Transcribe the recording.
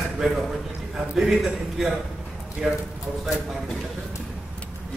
Great opportunity. I'm leaving the nuclear here outside my discussion.